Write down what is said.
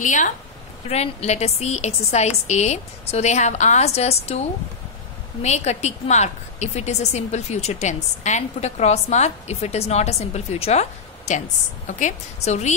Clear? Children, let us see exercise A. So they have asked us to make a tick mark if it is a simple future tense and put a cross mark if it is not a simple future tense. Okay, so read.